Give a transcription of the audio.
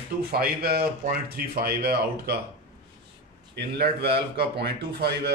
25 है और 0.35 है आउट का, इनलेट वाल्व का 0.25 है।